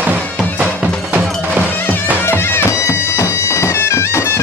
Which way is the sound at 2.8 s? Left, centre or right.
Left.